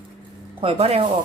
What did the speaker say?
ข่อยบ่ได้เอาออก